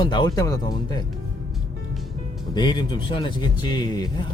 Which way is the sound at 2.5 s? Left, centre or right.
Centre.